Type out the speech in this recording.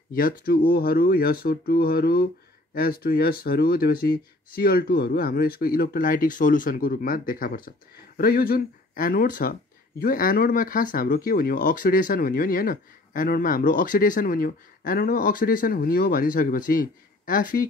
H2Oहरू, SO2हरू, H2Sहरू, त्यसपछि Cl2हरू हाम्रो यसको इलेक्ट्रोलाइटिक सोलुसनको रूपमा देखा पर्छ। र यो जुन एनोड छ, यो एनोडमा खास हाम्रो के हुने हो? अक्सिडेसन हुने हो नि, होइन? एनोडमा हाम्रो अक्सिडेसन हुने हो। एनोडमा अक्सिडेसन हुने हो भनिसकेपछि एफई।